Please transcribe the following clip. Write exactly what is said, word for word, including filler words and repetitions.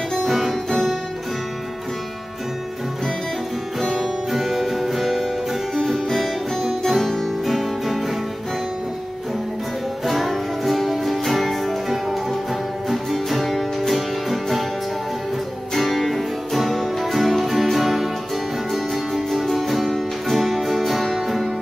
อยากจะรักใครเพียงแค่สักคน เป็นเธอจะได้ไหม